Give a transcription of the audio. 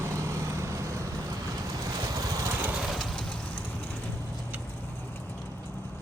(no speech)